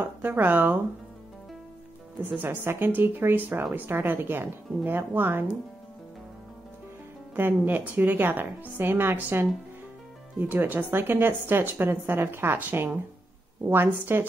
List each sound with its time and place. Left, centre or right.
0.0 s speech: right
2.2 s speech: right
7.3 s speech: right
13.7 s speech: right